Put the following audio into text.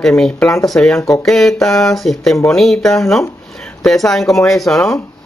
Que mis plantas se vean coquetas y estén bonitas, ¿no? Ustedes saben cómo es eso, ¿no?